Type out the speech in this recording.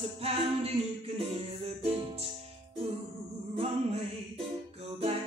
Pounding, you can hear the beat. Ooh, wrong way, go back.